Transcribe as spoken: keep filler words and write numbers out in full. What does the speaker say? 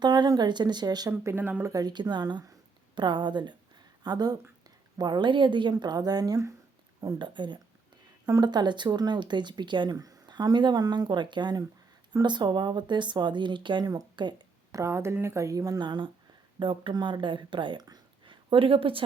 അത്താഴം കഴിച്ചതിന് ശേഷം പിന്നെ നമ്മൾ കഴിക്കുന്നതാണ് പ്രാതൽ. അത് വളരെയധികം പ്രാധാന്യം ഉണ്ട് അതിന്. നമ്മുടെ തലച്ചോറിനെ ഉത്തേജിപ്പിക്കാനും അമിതവണ്ണം കുറയ്ക്കാനും നമ്മുടെ സ്വഭാവത്തെ സ്വാധീനിക്കാനുമൊക്കെ പ്രാതലിന് കഴിയുമെന്നാണ് ഡോക്ടർമാരുടെ അഭിപ്രായം. ഒരു കപ്പ്.